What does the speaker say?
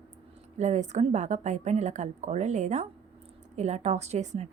ఇలా వేసుకొని బాగా పై పైన ఇలా కలుపుకోవాలి, లేదా ఇలా టాస్ చేసినట్టు.